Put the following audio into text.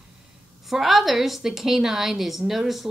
For others, the canine is noticeably